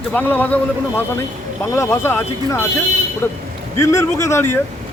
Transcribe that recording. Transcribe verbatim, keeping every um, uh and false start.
যে বাংলা ভাষা বলে কোনো ভাষা নেই, বাংলা ভাষা আছে কি না আছে ওটা দিল্লির বুকে দাঁড়িয়ে।